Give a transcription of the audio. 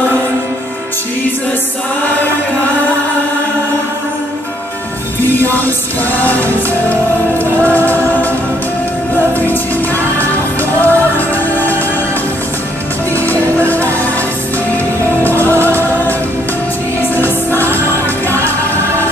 Jesus our God, beyond the skies above, love reaching out for us, the everlasting one, Jesus our God.